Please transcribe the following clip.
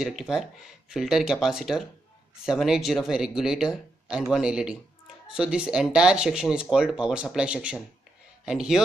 Rectifier, filter capacitor, 7805 regulator and one LED. So this entire section is called power supply section, and here.